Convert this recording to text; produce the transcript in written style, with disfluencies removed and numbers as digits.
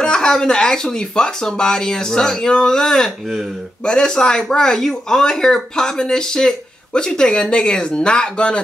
Without having to actually fuck somebody and suck, you know what I'm saying? Yeah. But it's like, bro, you on here popping this shit. What you think a nigga is not gonna